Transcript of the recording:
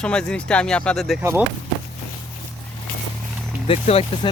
সময় জিনিসটা আমি আপনাদের দেখাবো। দেখতে পাইতেছেন।